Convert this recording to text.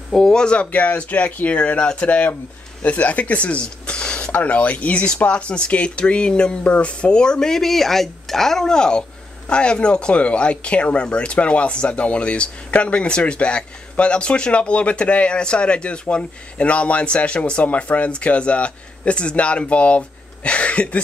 What's up, guys? Jack here, and today I think this is, I don't know, like Easy Spots in Skate 3 number 4, maybe? I don't know. I have no clue. I can't remember. It's been a while since I've done one of these. I'm trying to bring the series back. But I'm switching up a little bit today, and I decided I'd do this one in an online session with some of my friends, because this does not involve...